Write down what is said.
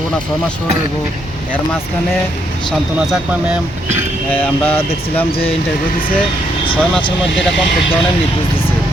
না 6 মাস পর হইব। এর মাঝখানে সান্ত্বনা চাকমা ম্যাম আমরা দেখছিলাম যে ইন্টারভিউ দিছে, 6 মাসের মধ্যে এটা কমপ্লিট ধরনের নির্দেশ দিছে।